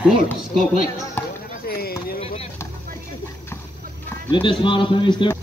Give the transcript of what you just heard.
Sports Complex. Ledesma Mr.